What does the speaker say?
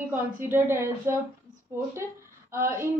Considered as a sport. In